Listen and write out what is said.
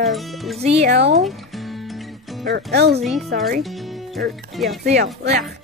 ZL, or LZ, sorry. Or, yeah, ZL, yeah.